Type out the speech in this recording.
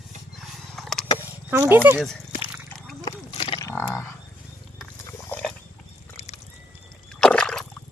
কামড় দিয়েছে? দিয়েছে। আহ।